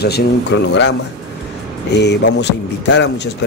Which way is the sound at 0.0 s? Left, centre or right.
Left.